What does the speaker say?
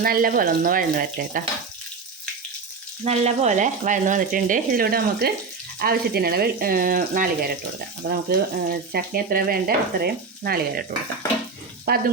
നല്ല പോലെ ഒന്ന് വഴന്ന് വരട്ടെ. നല്ല പോലെ വഴന്ന് വന്നിട്ടുണ്ട്. ഇതിലൂടെ നമുക്ക് ആവശ്യത്തിനുള്ള നാളികേരം ഇട്ട് കൊടുക്കാം. അപ്പോൾ നമുക്ക് ചട്നി എത്ര വേണ്ട അത്രയും നാളികേരം ഇട്ട് കൊടുക്കാം. അപ്പം അതും.